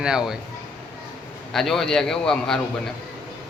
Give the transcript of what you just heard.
ના હોય. આ જોવો જ્યાં કેવું આમ સારું બને.